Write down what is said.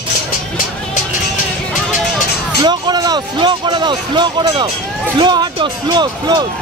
Slow করে দাও, slow করে দাও, স্লো করে দাও, স্লো হাঁটো, স্লো স্লো।